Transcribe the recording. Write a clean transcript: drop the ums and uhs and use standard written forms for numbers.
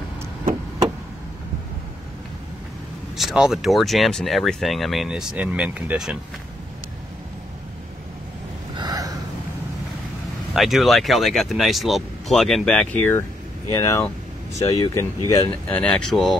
Just all the door jambs and everything, I mean, is in mint condition. I do like how they got the nice little plug-in back here, you know, so you get an actual